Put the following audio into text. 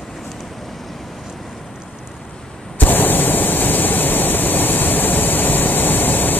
(no speech)